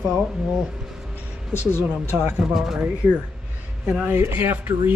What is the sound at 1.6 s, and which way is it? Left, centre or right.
Speech, left.